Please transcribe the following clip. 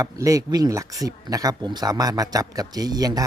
เลขวิ่งหลัก10นะครับผมสามารถมาจับกับเจ๊เอียงได้